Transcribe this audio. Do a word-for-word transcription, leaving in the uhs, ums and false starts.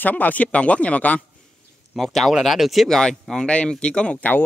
Sống bao ship toàn quốc nha bà con. Một chậu là đã được ship rồi, còn đây em chỉ có một chậu.